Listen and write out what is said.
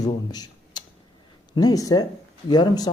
Olmuş. Neyse, yarım saat.